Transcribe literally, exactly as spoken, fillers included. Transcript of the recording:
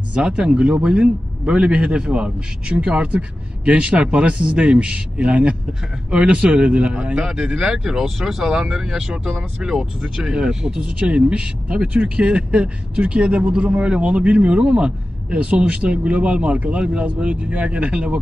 Zaten Global'in böyle bir hedefi varmış. Çünkü artık gençler, para sizdeymiş. Yani öyle söylediler. Yani Hatta dediler ki Rolls Royce alanların yaş ortalaması bile otuz üçe inmiş. Evet, otuz üçe inmiş. Tabii Türkiye Türkiye'de bu durum öyle mi onu bilmiyorum ama e, sonuçta global markalar biraz böyle dünya geneline.